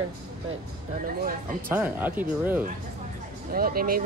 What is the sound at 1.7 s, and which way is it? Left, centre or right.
Speech, centre.